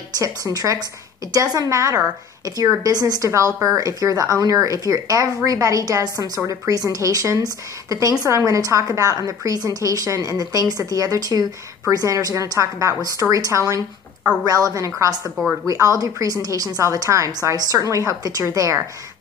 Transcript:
Tips and tricks. It doesn't matter if you're a business developer, if you're the owner, if you're everybody does some sort of presentations. The things that I'm going to talk about on the presentation and the things that the other two presenters are going to talk about with storytelling are relevant across the board. We all do presentations all the time, so I certainly hope that you're there.